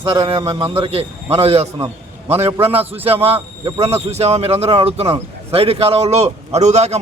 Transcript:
మేము అందరికీ మనవి చేస్తున్నాం. మనం ఎప్పుడన్నా చూసామా మీరందరూ అడుగుతున్నాం. సైడ్ కాలువల్లో అడుగుదాకా.